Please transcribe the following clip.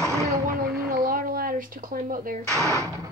You're going to want to need a lot of ladders to climb up there.